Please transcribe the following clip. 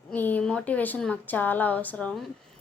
మీ motivation మాకు చాలా అవసరం.